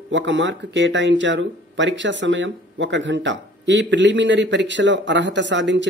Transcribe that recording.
1 mark కేటాయించారు. పరీక్షా సమయం 1 గంట. ఈ ప్రిలిమినరీ పరీక్షలో అర్హత సాధించిన